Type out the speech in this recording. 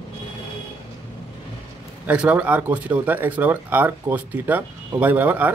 X बराबर are cos theta होता है, एक्स बराबर are cos theta और वाई बराबर आर।